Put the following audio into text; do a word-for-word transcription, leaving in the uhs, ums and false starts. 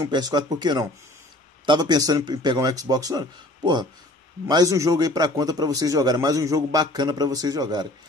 Um P S quatro, por que não? Tava pensando em pegar um Xbox One? Porra, mais um jogo aí pra conta pra vocês jogarem, mais um jogo bacana pra vocês jogarem.